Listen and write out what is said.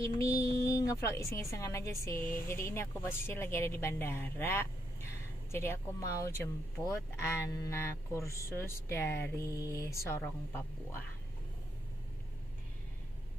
Ini ngevlog iseng-isengan aja sih. Jadi ini aku posisi lagi ada di bandara. Jadi aku mau jemput anak kursus dari Sorong, Papua.